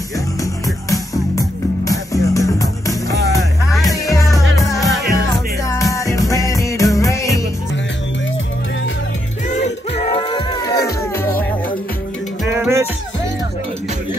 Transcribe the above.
Finish.